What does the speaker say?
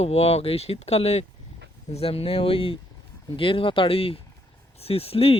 বক এই শীতকালে যেমনে ওই গের পাতাড়ি সিসলি।